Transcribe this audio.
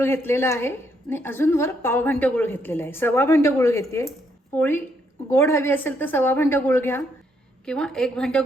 घेतलेला आहे आणि अजून वर पाव भांडं गूळ घेतलेला आहे. सव्वा भांडं गूळ घेते. पोळी गोड हवी असेल तर सव्वा भांडं गूळ घ्या किंवा एक भांडं.